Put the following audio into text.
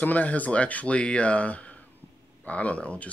Some of that has actually, I don't know, just